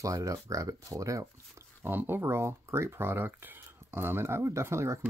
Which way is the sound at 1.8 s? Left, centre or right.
Right.